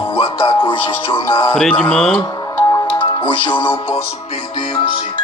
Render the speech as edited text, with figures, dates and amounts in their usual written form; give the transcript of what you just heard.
Tá congestionada. Freio de mão. Hoje eu não posso perder um segundo.